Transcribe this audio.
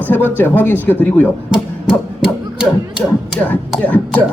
세 번째 확인시켜 드리고요. 자, 자, 자, 자, 자.